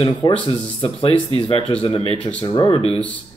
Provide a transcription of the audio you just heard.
In courses is to place these vectors in a matrix and row reduce.